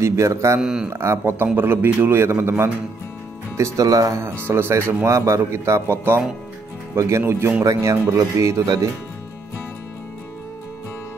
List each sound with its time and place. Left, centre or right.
0.0 s speech: right
0.6 s speech: centre
0.8 s a man's voice: right
3.5 s speech: right
4.5 s a man's voice: right
7.6 s speech: right